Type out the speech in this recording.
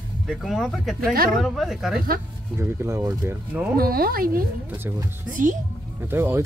De cómo va, que 30 varos, de carrito. Yo vi que la devolvieron. No. No, ahí viene. ¿Están seguros? Sí. Entonces, ahorita.